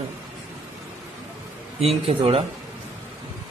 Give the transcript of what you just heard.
हींग है थोड़ा।